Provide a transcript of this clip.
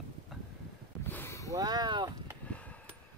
Wow.